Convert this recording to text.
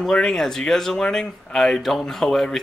Learning as you guys are learning. I don't know everything.